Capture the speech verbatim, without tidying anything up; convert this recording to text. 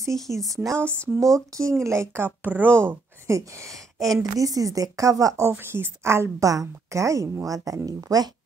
See, he's now smoking like a pro. And this is the cover of his album. Guy mwathani we.